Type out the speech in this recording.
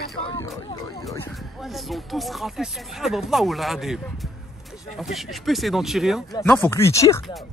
Ils ont tous raté, subhanallah ou l'adib. Je peux essayer d'en tirer un? Non, faut que lui il tire.